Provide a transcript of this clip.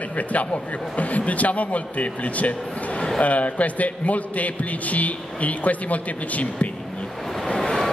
Ripetiamo più, diciamo molteplice, questi molteplici impegni.